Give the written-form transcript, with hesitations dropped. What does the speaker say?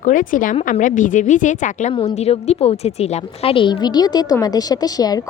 করেছিলাম, আমরা ভিজে ভিজে চাকলা মন্দির অবধি পৌঁছেছিলাম। আর এই ভিডিওতে তোমাদের সাথে শেয়ার।